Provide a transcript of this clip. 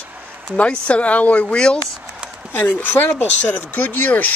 Nice set of alloy wheels, an incredible set of Goodyear.